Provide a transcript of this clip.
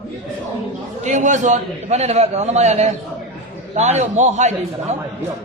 တင်းပွဲဆိုတော့တစ်ဖက်နဲ့တစ်ဖက်ကစားသမားရလည်းဒါလေးကိုမော့ဟိုက်နေပြီနော်။